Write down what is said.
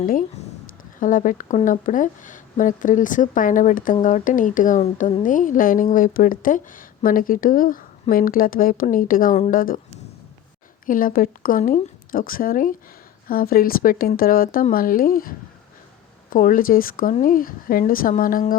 అలా పెట్టుకున్నప్పుడే మనకి ఫ్రిల్స్ పైన పెడతాం కాబట్టి నీట్గా ఉంటుంది. లైనింగ్ వైపు పెడితే మనకి ఇటు మెయిన్ క్లాత్ వైపు నీట్గా ఉండదు. ఇలా పెట్టుకొని ఒకసారి ఆ ఫ్రిల్స్ పెట్టిన తర్వాత మళ్ళీ ఫోల్డ్ చేసుకొని రెండు సమానంగా.